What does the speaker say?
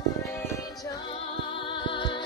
Rage on.